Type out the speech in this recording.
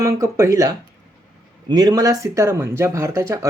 क्रमांक पहिला, निर्मला सीतारामन, ज्या भारताच्या.